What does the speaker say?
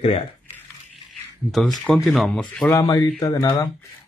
Crear. Entonces continuamos. Hola Mayrita, de nada.